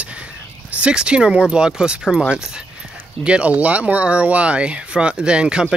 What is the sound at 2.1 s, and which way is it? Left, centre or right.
Speech, centre.